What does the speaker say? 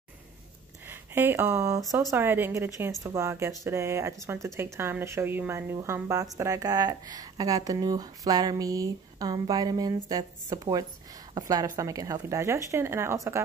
Hey all, so sorry I didn't get a chance to vlog yesterday. I just wanted to take time to show you my new Hum box that I got. I got the new Flatter Me vitamins that supports a flatter stomach and healthy digestion. And I also got